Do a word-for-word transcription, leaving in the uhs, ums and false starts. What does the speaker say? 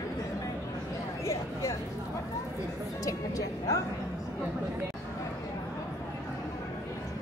Yeah, yeah. Take my jacket off.